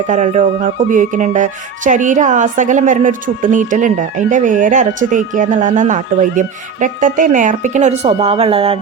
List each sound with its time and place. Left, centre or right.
0.1 s music: right
0.9 s a woman's voice: right